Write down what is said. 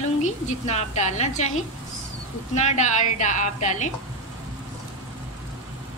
डालूंगी, जितना आप डालना चाहें उतना आप डालें।